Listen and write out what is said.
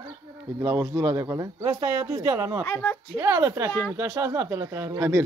E de la Ojdula de acolo? Ăsta i-a dus de la noapte. De la lătra că așa azi noapte lătra. Hai, mergi.